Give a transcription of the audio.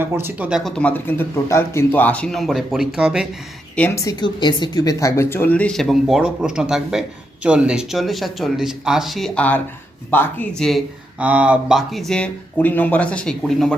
করছি। তো দেখো, তোমাদের কিন্তু টোটাল কিন্তু 80 নম্বরে পরীক্ষা হবে। এমসিকিউ এসএকিউবে থাকবে 40 এবং বড় প্রশ্ন থাকবে 40, 40 আর 40 80। আর বাকি যে 20 নম্বর আছে সেই 20 নম্বর।